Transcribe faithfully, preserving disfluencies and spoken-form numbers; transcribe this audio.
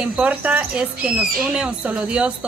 Importa es que nos une un solo Dios.